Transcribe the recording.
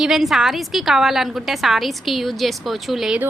Even సారీస్కి కావాలనుకుంటే సారీస్కి use చేసుకోవచ్చు. లేదు.